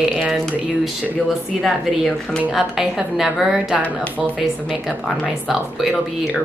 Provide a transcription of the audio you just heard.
And you will see that video coming up. I have never done a full face of makeup on myself. It'll be